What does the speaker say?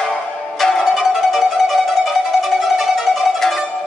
(no speech)